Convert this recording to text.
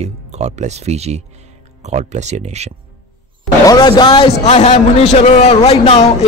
You. God bless Fiji. God bless your nation. Alright guys, I have Munish Arora right now.